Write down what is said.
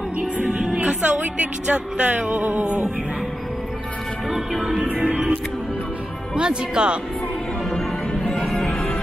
傘置いてきちゃったよ。マジか。